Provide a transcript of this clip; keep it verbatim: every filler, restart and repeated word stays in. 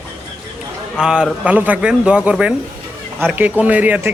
আর ভালো থাকবেন, দোয়া করবেন। আর কে কোন এরিয়া থেকে।